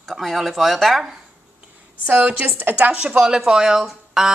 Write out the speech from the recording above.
Got my olive oil there. So just a dash of olive oil.